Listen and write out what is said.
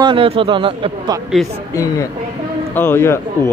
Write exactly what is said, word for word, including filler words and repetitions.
那呢抽到那一百一十一年二月五。